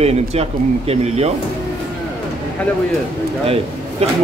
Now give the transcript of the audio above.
نتاعكم كامل اليوم؟ الحلويات. اي.